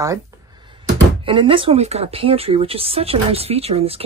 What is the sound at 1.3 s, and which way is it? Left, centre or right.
Speech, centre.